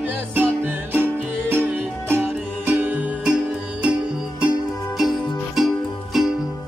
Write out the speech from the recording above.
Pieza te lo quitaré.